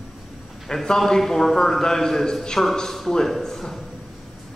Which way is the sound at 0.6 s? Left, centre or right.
Centre.